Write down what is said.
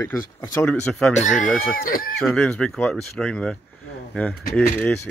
Because I've told him it's a family video, so Liam's been quite restrained there. Yeah, he is.